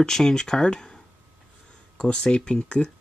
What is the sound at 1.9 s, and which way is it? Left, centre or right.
Speech, centre.